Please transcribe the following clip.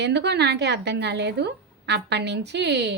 ఎందుకో నాకే అర్థం కాలేదు. అప్పటి నుంచి.